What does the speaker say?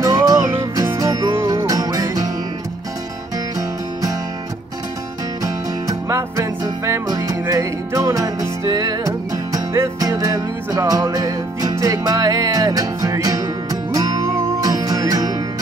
All of this will go away. My friends and family, they don't understand. They feel they lose it all if you take my hand. And for you, ooh, for you.